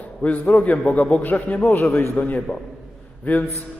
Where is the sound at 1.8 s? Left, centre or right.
Left.